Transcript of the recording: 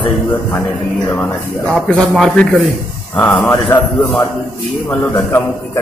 से जो है थाने के लिए रवाना किया। आपके साथ मारपीट करी? हाँ, हमारे साथ जो है मारपीट की, मतलब धक्का मुक्की।